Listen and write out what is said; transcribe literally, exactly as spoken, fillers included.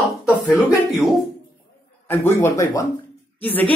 The fallopian tube, I am going one by one, is again.